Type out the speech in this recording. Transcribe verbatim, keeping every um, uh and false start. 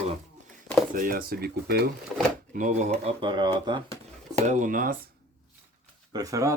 Це я собі купив нового апарата. Це у нас перфоратор.